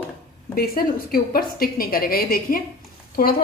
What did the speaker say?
बेसन उसके ऊपर स्टिक नहीं करेगा। ये देखिए थोड़ा थोड़ा।